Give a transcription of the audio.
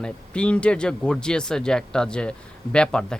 প্রিন্টের যে গর্জিয়াসের যে একটা যে ব্যাপার।